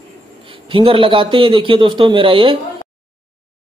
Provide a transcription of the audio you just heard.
Finger लगाते ही देखिए दोस्तों मेरा ये।